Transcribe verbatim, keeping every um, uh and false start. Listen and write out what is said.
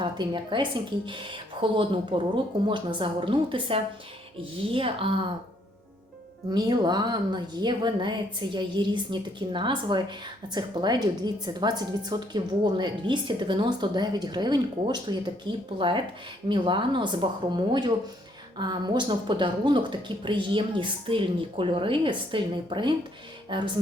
М'якесенький, в холодну пору року можна загорнутися. Є а, Мілан, є Венеція, є різні такі назви цих пледів. Дивіться, двадцять відсотків вовни, двісті дев'яносто дев'ять гривень коштує такий плед Мілано з бахромою. А, можна в подарунок такі приємні стильні кольори, стильний принт.